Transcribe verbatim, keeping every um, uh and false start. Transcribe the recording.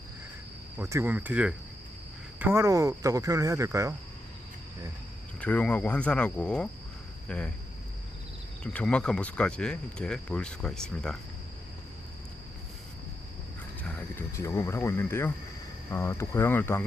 어떻게 보면 되게 평화롭다고 표현을 해야 될까요? 예, 좀 조용하고 한산하고, 예, 좀 적막한 모습까지 이렇게 보일 수가 있습니다. 자, 여기도 이제 영업을 하고 있는데요. 어, 또 고향을 또 안